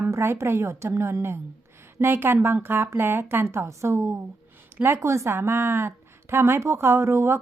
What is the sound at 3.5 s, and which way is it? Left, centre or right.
Speech, right.